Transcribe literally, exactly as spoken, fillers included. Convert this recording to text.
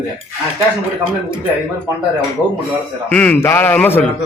நான் ஸ்டேஷன் போய் கம்ப்ளைண்ட் கொடுத்துட்டு இது மாதிரி பண்றாரு, அவர் கவர்மெண்ட் வேலை செய்யறான். ம், தாராளமாக சொல்லு.